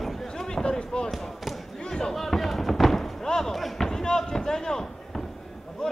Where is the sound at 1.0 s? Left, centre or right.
Centre.